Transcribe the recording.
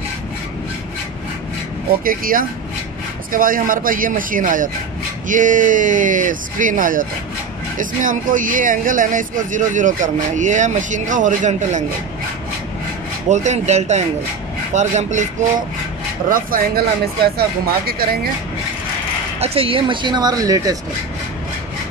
Okay किया। उसके बाद हमारे पास ये मशीन आ जाता है, ये स्क्रीन आ जाता है। इसमें हमको ये एंगल है ना, इसको 0 0 करना है। ये है मशीन का हॉरिजॉन्टल एंगल, बोलते हैं delta angle. For example इसको रफ एंगल हम इसको ऐसा घुमा के करेंगे। अच्छा, ये मशीन हमारा लेटेस्ट है।